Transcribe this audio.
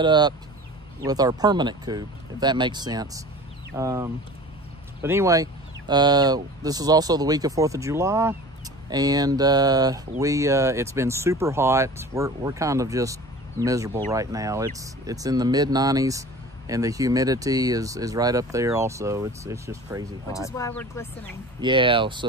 Up with our permanent coop, if that makes sense. But anyway, this is also the week of 4th of July, and it's been super hot. We're kind of just miserable right now. It's in the mid 90s, and the humidity is right up there also. It's just crazy hot. Which is why we're glistening. Yeah, so.